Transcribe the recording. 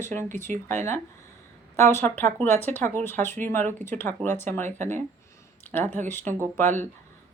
সেরকম কিছুই হয় না। তাও সব ঠাকুর আছে, ঠাকুর শাশুড়ি মারও কিছু ঠাকুর আছে আমার এখানে, রাধাকৃষ্ণ গোপাল।